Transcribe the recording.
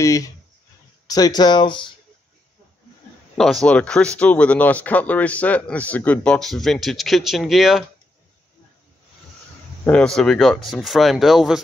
Tea towels. Nice lot of crystal with a nice cutlery set. And this is a good box of vintage kitchen gear. What else have we got? Some framed Elvis.